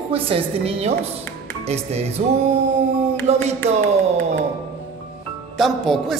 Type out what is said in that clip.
Es este, niños? Este es un globito. Tampoco es.